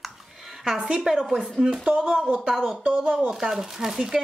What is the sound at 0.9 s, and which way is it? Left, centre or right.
Speech, centre.